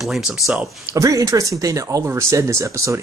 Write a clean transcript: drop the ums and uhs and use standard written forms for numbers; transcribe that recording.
blames himself. A very interesting thing that Oliver said in this episode.